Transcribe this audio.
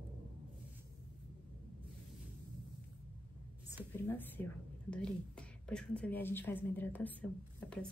Super macio, adorei. Depois quando você vier, a gente faz uma hidratação. Da próxima.